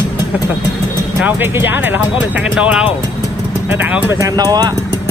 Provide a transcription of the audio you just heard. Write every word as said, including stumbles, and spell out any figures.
Không, cái cái giá này là không có bình xăng Indo đâu. Nó tặng không có bình xăng Indo á.